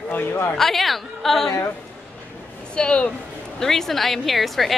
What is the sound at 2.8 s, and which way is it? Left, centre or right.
Speech, centre.